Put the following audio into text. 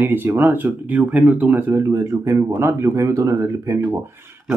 လေးတွေရှိပေါ့နော်။ဒီလိုဖဲမျိုးသုံးတယ်ဆိုတဲ့လူတွေဒီလိုဖဲမျိုးပေါ့နော်။ဒီလိုဖဲမျိုးသုံးတယ်ဆိုတဲ့လူဖဲမျိုးပေါ့။အဲ့